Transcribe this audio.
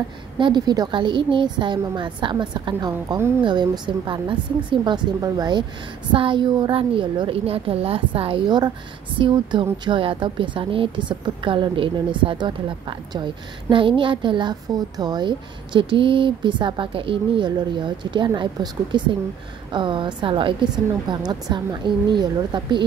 Nah, di video kali ini saya memasak masakan Hongkong gawe musim panas sing simpel-simpel bae, sayuran ya lur. Ini adalah sayur siu dong choy atau biasanya disebut kalau di Indonesia itu adalah pakcoy. Nah, ini adalah fotoy, jadi bisa pakai ini ya lur ya. Jadi anak bosku ki sing salok iki seneng banget sama ini ya lur, tapi.